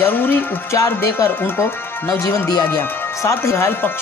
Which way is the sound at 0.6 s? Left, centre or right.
Left.